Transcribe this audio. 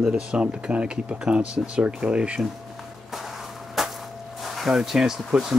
Of the sump to kind of keep a constant circulation. Got a chance to put some